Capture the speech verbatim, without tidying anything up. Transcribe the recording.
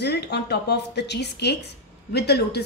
On top of the cheesecakes with the lotus.